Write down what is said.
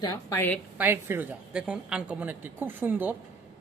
এটা পায়েট ফিরোজা, দেখুন আনকমন একটি খুব সুন্দর।